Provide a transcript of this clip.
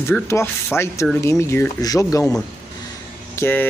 Virtua Fighter do Game Gear. Jogão, mano. Que é.